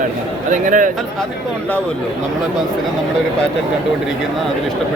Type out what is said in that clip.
അതെങ്ങനെ? അതിപ്പോൾ ഉണ്ടാവുമല്ലോ. നമ്മളിപ്പം സ്ഥിരം നമ്മുടെ ഒരു പാറ്റേൺ കണ്ടുകൊണ്ടിരിക്കുന്ന, അതിലിഷ്ടപ്പെട്ട.